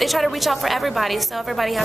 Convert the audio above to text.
They try to reach out for everybody, so everybody has.